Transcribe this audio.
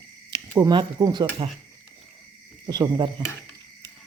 ปูม้ากับกุ้งสดค่ะ ผสมกันค่ะ